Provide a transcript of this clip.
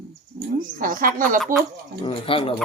ค่ะ คักแล้วล่ะปู่ เออ คักแล้ว